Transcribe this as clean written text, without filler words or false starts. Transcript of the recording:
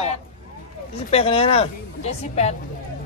78 คะแนนนะ 78